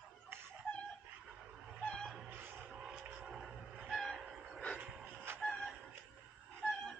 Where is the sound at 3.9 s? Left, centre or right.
Centre.